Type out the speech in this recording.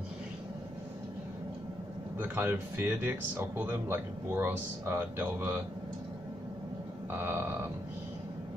The kind of fear decks, I'll call them, like Boros, Delver,